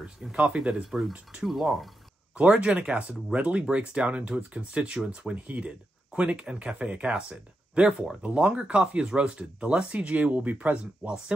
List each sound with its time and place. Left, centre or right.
0.3 s speech: right
0.8 s speech: centre
2.5 s speech: right
4.9 s speech: centre